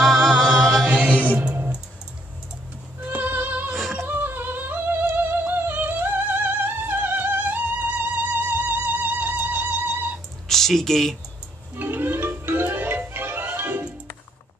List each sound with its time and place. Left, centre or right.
0.0 s a capella: centre
0.8 s music: centre
3.1 s music: right
10.5 s speech: centre
11.7 s music: right